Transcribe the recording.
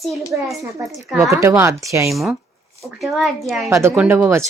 కొలస్సీయులకు రాసిన పత్రిక 1వ అధ్యాయము 1వ అధ్యాయం 11వ.